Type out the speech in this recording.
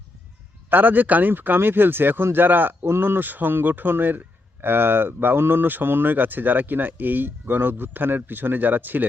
তারা যে কামিয়ে ফেলছে, এখন যারা অন্য অন্য সংগঠনের বা অন্য অন্য সমন্বয়ক আছে যারা কিনা এই গণ অভ্যুত্থানের পিছনে যারা ছিলেন।